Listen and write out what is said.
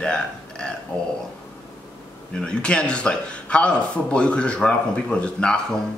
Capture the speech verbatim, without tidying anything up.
That at all. You know, you can't just like, how in football you could just run up on people and just knock them.